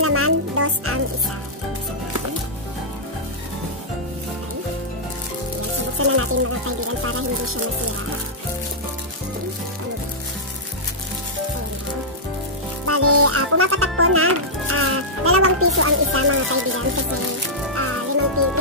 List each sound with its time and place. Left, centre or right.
0.0 s music: right
5.9 s speech: right
12.8 s music: right
18.4 s speech: right